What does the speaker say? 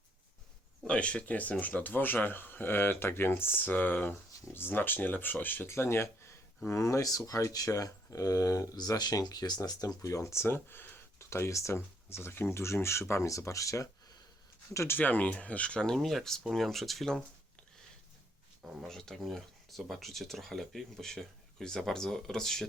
No i świetnie, jestem już na dworze, tak więc znacznie lepsze oświetlenie. No i słuchajcie, zasięg jest następujący. Tutaj jestem za takimi dużymi szybami, zobaczcie. Znaczy drzwiami szklanymi, jak wspomniałem przed chwilą. O, może tak mnie zobaczycie trochę lepiej, bo się jakoś za bardzo rozświetliło.